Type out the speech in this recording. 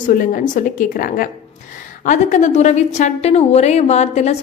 சொல்லுங்கன்னு சொல்லி கேட்குறாங்க. அதுக்கு அந்த துறவி சட்டுன்னு ஒரே வார்த்தையில